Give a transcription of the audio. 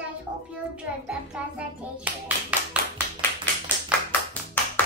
I hope you enjoyed my presentation.